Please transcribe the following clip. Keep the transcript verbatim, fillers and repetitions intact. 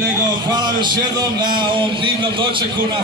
Nego hvala još jednom na ovom divnom dočeku, na